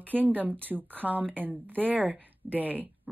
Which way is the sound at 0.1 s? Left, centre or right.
Right.